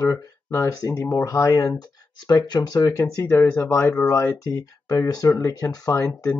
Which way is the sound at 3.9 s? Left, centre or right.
Left.